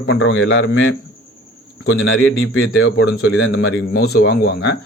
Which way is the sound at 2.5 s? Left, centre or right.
Left.